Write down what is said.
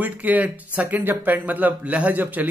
के सेकंड जब मतलब लहर जब चली।